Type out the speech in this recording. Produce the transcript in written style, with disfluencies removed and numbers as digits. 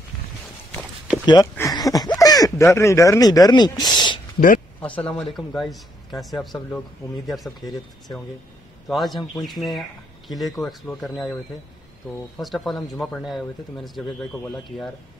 क्या? डर नहीं, डर नहीं, डर नहीं, डर। अस्सलाम वालेकुम गाइस, कैसे आप सब लोग? उम्मीद है आप सब खैरियत से होंगे। तो आज हम पुंछ में किले को एक्सप्लोर करने आए हुए थे। तो first of all हम जुमा पढ़ने आए हुए थे। तो मैंने जावेद भाई को बोला कि यार।